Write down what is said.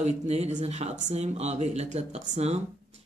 2، إذا حأقسم AB إلى 3 أقسام.